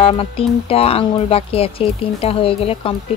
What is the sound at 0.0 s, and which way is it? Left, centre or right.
Speech, left.